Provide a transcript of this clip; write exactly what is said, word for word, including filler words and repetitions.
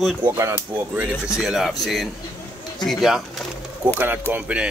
Coconut pork ready for sale off, see? See it, yeah? Coconut Company.